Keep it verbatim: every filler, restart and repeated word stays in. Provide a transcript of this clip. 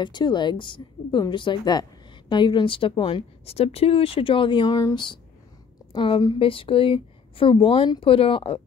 Have two legs. Boom, just like that. Now you've done step one. Step two is to draw the arms. Um, basically, for one, put a,